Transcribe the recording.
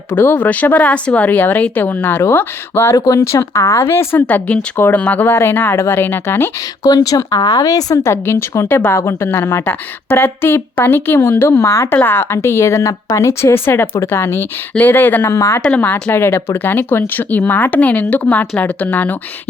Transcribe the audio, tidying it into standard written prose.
వృషభ రాశి వారు ఎవరైతే ఉన్నారో వారు కొంచెం ఆవేశం తగ్గించుకోవడం, మగవారైనా ఆడవారైనా కానీ కొంచెం ఆవేశం తగ్గించుకుంటే బాగుంటుందన్నమాట. ప్రతి పనికి ముందు మాటల అంటే ఏదన్నా పని చేసేటప్పుడు కానీ లేదా ఏదన్నా మాటలు మాట్లాడేటప్పుడు కానీ కొంచెం ఈ మాట నేను ఎందుకు మాట్లాడుతున్నాను,